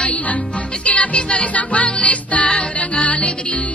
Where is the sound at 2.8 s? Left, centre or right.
Left.